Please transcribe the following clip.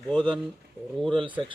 Bodhan rural section.